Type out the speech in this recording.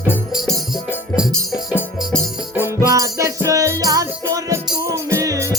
কোন বা দেশে আসরে তুমি?